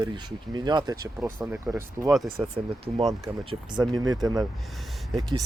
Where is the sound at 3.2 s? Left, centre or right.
Centre.